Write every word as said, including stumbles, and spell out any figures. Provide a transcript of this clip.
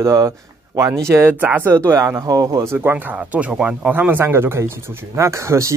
得玩一些杂色队啊，然后或者是关卡做球关哦，他们三个就可以一起出去。那可惜。